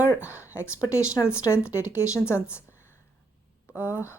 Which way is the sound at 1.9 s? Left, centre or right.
Left.